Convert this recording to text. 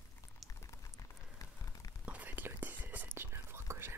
En fait, l'Odyssée, c'est une œuvre que j'aime.